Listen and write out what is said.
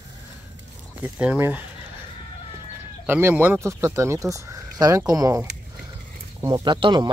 Aquí están, miren. Están bien buenos estos platanitos. Saben como plátano.